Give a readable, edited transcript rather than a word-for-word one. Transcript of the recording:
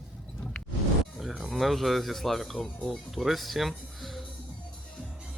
Ми вже зі Славіком у туристі.